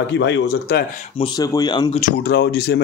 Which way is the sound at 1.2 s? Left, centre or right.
Centre.